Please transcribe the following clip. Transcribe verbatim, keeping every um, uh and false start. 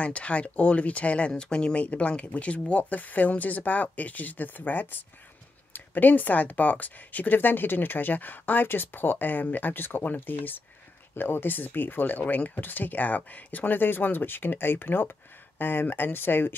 And hide all of your tail ends when you make the blanket, which is what the films is about. It's just the threads. But inside the box, she could have then hidden a treasure. I've just put, um, I've just got one of these little, this is a beautiful little ring. I'll just take it out. It's one of those ones which you can open up. Um, and so